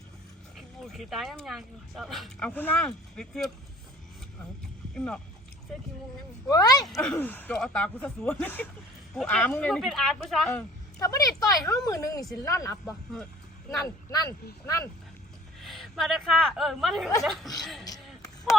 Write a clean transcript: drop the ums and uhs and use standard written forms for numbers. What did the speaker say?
ขี้มูกขี้ตายยำยางอยู่ เอาคุณนางปิดคลิป อิ่มเนาะ เสื้อขี้มูกยัง เฮ้ย โจะเอาตากูซะสวนกูอามึงเลย มันเป็นอาร์ตปะจ๊ะ เออ ถ้าไม่ได้ต่อยเฮามือนึงนี่สินอนหลับบ่ นั่นนั่นนั่น มาเลยค่ะ เออ มาเลยค่ะ